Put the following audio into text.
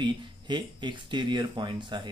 हे exterior points आहेत.